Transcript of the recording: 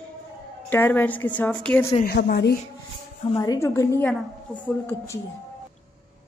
Tyre wire के साफ़ किए। फिर हमारी जो गली है ना, वो फुल कच्ची है।